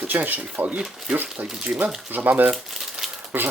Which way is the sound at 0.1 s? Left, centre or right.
Right.